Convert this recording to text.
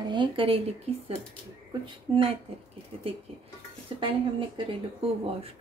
रहे हैं करेले की सब्जी कुछ नए तरीके से। देखिए, सबसे पहले हमने करेले को वॉश।